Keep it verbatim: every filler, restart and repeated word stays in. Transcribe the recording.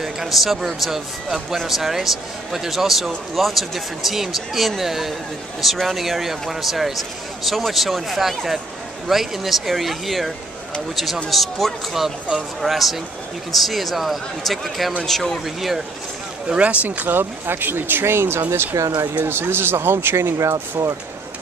Kind of suburbs of, of Buenos Aires, but there's also lots of different teams in the, the, the surrounding area of Buenos Aires. So much so, in fact, that right in this area here, uh, which is on the Sport Club of Racing, you can see as uh, we take the camera and show over here, the Racing Club actually trains on this ground right here. So this is the home training ground for